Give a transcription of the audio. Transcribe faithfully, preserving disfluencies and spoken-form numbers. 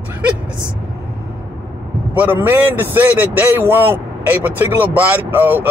But a man to say that they want a particular body, uh,